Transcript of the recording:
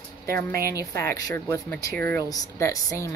They're manufactured with materials that seem